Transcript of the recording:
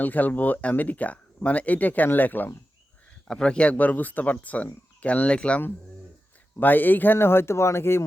খেলবো আমেরিকা। মানে এইটা কেন লিখলাম আপনারা কি একবার বুঝতে পারছেন কেন লিখলাম? ভাই এইখানে হয়তো বা অনেকেই।